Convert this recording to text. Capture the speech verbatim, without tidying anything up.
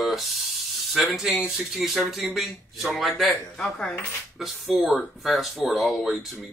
seventeen, sixteen, seventeen B, something like that. Okay. Let's forward, fast forward all the way to me.